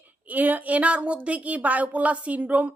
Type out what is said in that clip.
এনার মধ্যে কি বাইপোলার সিনড্রোম?